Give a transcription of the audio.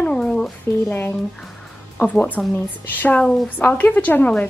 General feeling of what's on these shelves. I'll give a general